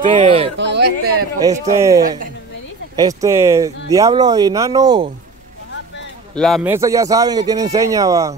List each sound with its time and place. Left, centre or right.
0.0 s speech: centre
0.6 s speech: right
1.7 s speech: centre
6.3 s speech: centre